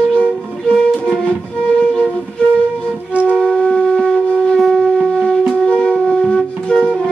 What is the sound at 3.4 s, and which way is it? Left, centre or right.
Wind instrument, centre.